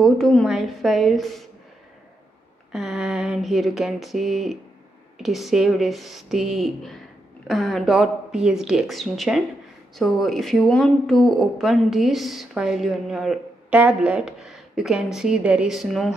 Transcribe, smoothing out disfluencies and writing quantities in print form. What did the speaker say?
Go to my files, and here you can see it is saved as the .psd extension. So if you want to open this file on your tablet, you can see there is no